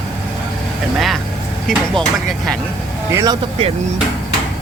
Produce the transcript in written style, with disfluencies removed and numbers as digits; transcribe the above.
เห็นไหมที่ผมบอกมันจะแข็ง เดี๋ยวเราจะเปลี่ยน